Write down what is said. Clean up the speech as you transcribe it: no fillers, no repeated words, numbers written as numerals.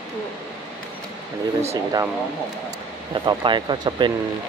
อันนี้เป็นสีดำ แต่ต่อไปก็จะเป็น